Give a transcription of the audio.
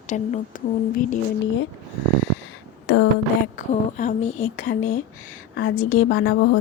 একটা নতুন ভিডিও নিয়ে। তো দেখো, আমি এখানে আজকে বানাবো।